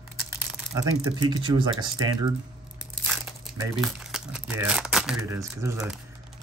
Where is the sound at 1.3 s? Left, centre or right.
Centre.